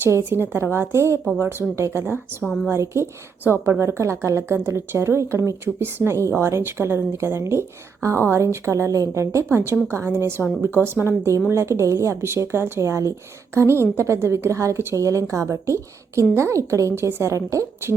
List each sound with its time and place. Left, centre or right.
0.3 s a woman's voice: right